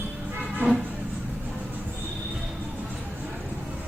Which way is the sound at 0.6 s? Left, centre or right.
Right.